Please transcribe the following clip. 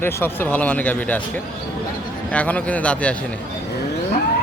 সবচেয়ে ভালো মানের গাভীটা আজকে, এখনও কিন্তু দাঁতে আসেনি।